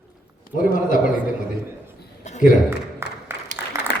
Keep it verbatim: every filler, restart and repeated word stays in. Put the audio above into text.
मोरे महाराज, आपण इथे मध्ये. किरण.